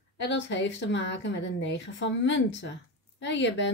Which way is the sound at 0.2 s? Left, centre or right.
Left.